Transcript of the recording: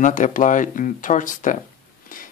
Not apply in third step.